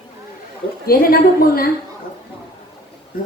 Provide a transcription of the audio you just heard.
เดี๋ยวให้นะพวกมึงนะ